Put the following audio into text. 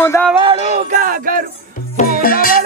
दवाड़ू का करूं।